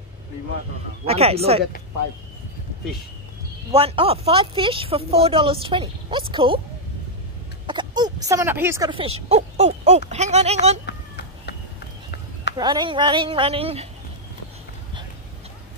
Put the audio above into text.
Okay, so get 5 fish. 5 fish for $4.20. That's cool. Okay. Oh, someone up here's got a fish. Oh, hang on, hang on. Running, running, running.